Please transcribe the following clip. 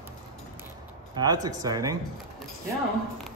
That's exciting. It's down.